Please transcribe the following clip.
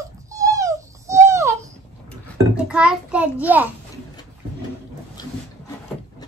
Yes, yes. The car said yes.